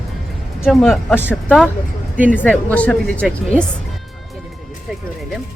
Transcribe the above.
Camı aşıp da denize ulaşabilecek miyiz? Gelin birlikte görelim.